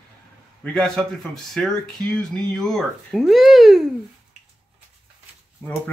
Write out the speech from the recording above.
We got something from Syracuse, New York. Woo! I'm gonna open